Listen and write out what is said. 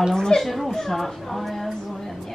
Ale ona się rusza. O Jezu, ja nie.